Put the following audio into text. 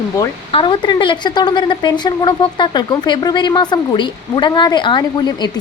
ഇപ്പോൾ 62 ലക്ഷത്തോളം വരുന്ന പെൻഷൻ ഗുണഭോക്താക്കൾക്കും ഫെബ്രുവരി മാസം കൂടി മുടങ്ങാതെ ആനുകൂല്യം.